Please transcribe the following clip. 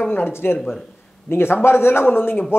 நடிச்சிட்டே இருப்பார். நீங்கள் சம்பாரிச்சதெல்லாம் கொண்டு வந்து இங்கே.